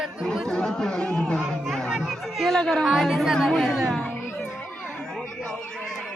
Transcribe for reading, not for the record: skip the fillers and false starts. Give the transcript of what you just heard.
கீழே இருக்கிறவங்க மூஞ்சில.